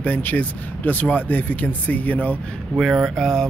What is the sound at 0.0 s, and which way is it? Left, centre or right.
Speech, left.